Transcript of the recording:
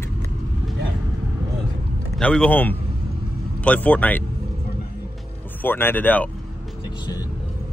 Yeah, it was. Now we go home. Play Fortnite. Fortnite. Fortnite it out. Take shit.